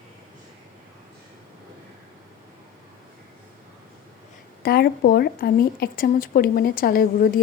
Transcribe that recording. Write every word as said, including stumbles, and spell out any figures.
তারপর আমি এক চামচ পরিমাণে চালের গুঁড়ো দিয়ে।